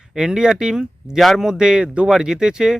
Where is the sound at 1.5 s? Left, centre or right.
Centre.